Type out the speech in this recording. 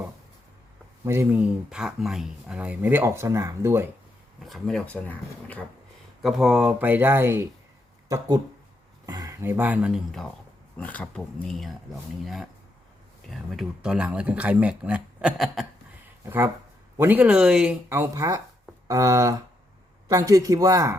ไม่ได้มีพระใหม่อะไร ไม่ได้ออกสนามด้วยนะครับ ไม่ได้ออกสนามนะครับ ก็พอไปได้ ตะกรุด ในบ้านมาหนึ่งดอกนะครับ ผมนี่ฮะดอกนี้นะ เดี๋ยวมาดูตอนหลังแล้วกันใครแม็กนะ นะครับ วันนี้ก็เลยเอาพระ ตั้งชื่อคลิปว่า